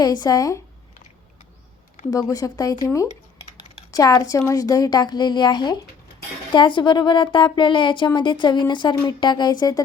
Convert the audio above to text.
घ्यायचं आहे. बघू शकता इथे मी 4 चमच दही टाकलेली आहे. त्याचबरोबर आता आपल्याला याच्यामध्ये चवीनुसार मीठ टाकायचं आहे. तर.